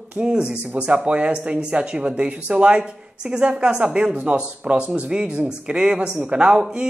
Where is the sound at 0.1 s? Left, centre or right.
Centre.